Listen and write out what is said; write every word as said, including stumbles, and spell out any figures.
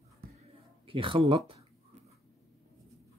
كيخلط.